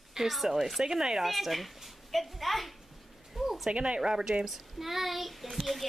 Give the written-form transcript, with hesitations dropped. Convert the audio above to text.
You're silly. Say goodnight, Austin. Good night. Say goodnight, Robert James. Night.